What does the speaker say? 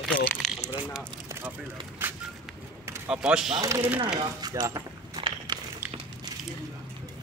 Ito, Amran na April. Tapos. Ya.